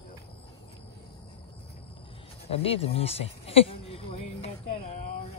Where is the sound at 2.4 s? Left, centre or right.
Left.